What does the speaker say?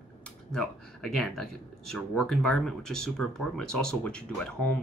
Now, again, it's your work environment, which is super important, but it's also what you do at home.